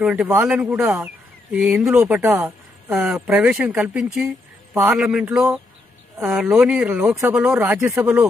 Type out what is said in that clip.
వాళ్ళను కూడా ఈ ఇందులోపట ప్రవేశం కల్పించి పార్లమెంట్లో లోని లోక్సభలో, రాజ్యసభలో.